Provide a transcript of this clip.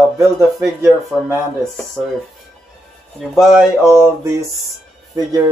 Build a figure for Mandus. So if you buy all these figures